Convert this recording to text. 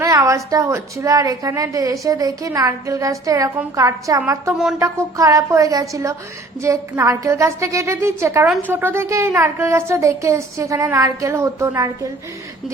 আওয়াজটা হচ্ছিল। আর এখানে এসে দেখি নারকেল গাছটা এরকম কাটছে। আমার তো মনটা খুব খারাপ হয়ে গেছিল যে নারকেল গাছটা কেটে দিচ্ছে, কারণ ছোট থেকে এই নারকেল গাছটা দেখে এসেছি, এখানে নারকেল হতো, নারকেল।